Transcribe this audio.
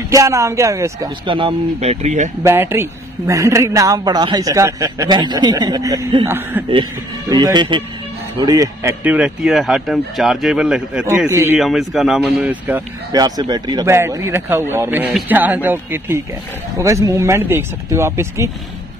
क्या नाम क्या है इसका? इसका नाम बैटरी है। बैटरी, बैटरी नाम बड़ा है इसका, बैटरी। ये थोड़ी एक्टिव रहती है, हर टाइम चार्जेबल रहती है, इसीलिए हम इसका नाम इसका प्यार से बैटरी रखा हुआ है। और ओके ठीक है। तो गाइस मूवमेंट देख सकते हो आप इसकी।